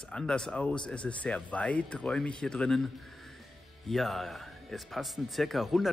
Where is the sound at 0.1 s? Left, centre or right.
Centre.